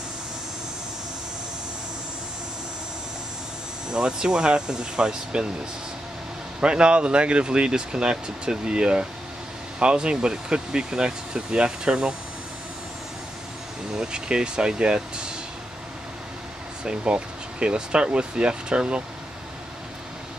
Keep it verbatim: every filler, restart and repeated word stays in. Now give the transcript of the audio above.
Now let's see what happens if I spin this. Right now the negative lead is connected to the uh, housing, but it could be connected to the F terminal, in which case I get same voltage. Okay, let's start with the F terminal.